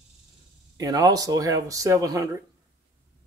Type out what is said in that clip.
And I also have a 700.